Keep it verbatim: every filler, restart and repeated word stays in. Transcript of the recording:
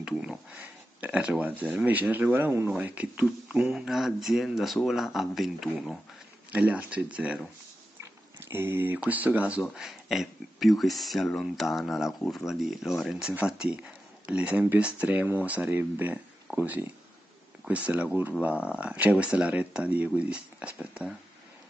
ventuno, R uguale a zero. Invece R uguale a uno è che tu, un'azienda sola ha ventuno e le altre zero. E in questo caso è più che si allontana la curva di Lorenz. Infatti l'esempio estremo sarebbe così. Questa è la curva, cioè questa è la retta di equidistanza, aspetta, eh.